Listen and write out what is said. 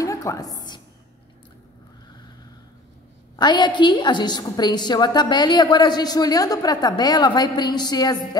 Na classe. Aí aqui a gente preencheu a tabela e agora a gente olhando para a tabela vai preencher.